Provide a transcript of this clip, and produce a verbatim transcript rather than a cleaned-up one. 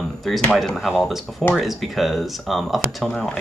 The reason why I didn't have all this before is because um, up until now I